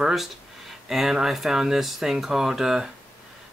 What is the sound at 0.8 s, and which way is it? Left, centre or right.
Speech, centre.